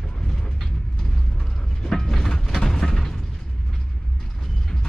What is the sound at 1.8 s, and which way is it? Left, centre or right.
Vehicle, centre.